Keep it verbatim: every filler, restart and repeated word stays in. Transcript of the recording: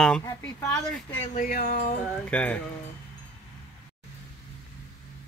Happy Father's Day, Leo. Okay.